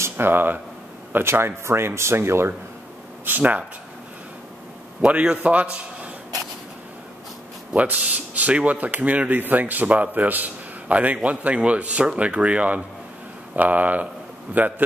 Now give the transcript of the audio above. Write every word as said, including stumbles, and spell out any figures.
Uh, a chine frame singular, snapped. What are your thoughts? Let's see what the community thinks about this. I think one thing we'll certainly agree on, uh, that this